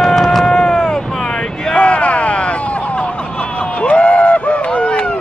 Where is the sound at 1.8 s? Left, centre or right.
Left.